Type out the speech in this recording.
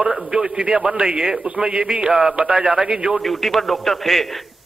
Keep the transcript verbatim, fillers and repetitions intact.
जो स्थितियां बन रही है उसमें ये भी बताया जा रहा है कि जो ड्यूटी पर डॉक्टर थे।